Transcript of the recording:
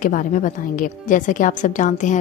के बारे में बताएंगे। जैसा कि आप सब जानते हैं,